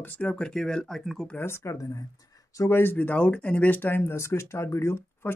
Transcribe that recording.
Subscribe करके bell icon को press कर देना है। So guys, without any waste time let's go start video. First